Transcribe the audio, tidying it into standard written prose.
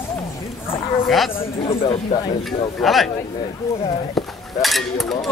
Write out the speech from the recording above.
Guards. Allez.